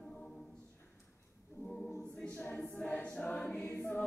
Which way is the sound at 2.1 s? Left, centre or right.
Centre.